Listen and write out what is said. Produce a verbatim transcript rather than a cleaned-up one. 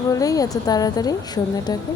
বলেই এত তাড়াতাড়ি সন্ধ্যেটাকে।